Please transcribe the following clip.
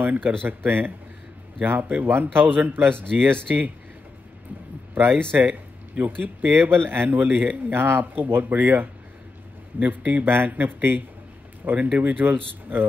Join कर सकते हैं, जहाँ पे 1000 plus GST price है जो कि पेएबल एनुअली है। यहाँ आपको बहुत बढ़िया निफ्टी, बैंक निफ्टी और इंडिविजुअल।